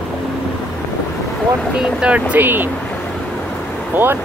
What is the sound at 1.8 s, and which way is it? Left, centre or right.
Speech, centre.